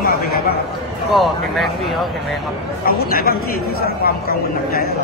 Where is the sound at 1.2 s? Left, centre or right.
Centre.